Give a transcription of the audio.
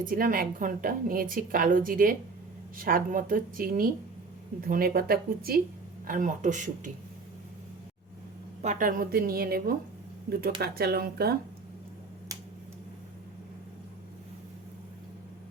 ছিলাম 1 ঘন্টা। নিয়েছি কালো জিরে, স্বাদ মতো চিনি, ধনে পাতা কুচি আর মটরশুঁটি। পাটার মধ্যে নিয়ে নেব দুটো কাঁচা লঙ্কা।